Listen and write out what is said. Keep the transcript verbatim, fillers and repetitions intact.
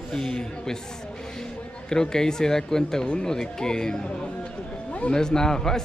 Y pues creo que ahí se da cuenta uno de que no es nada fácil.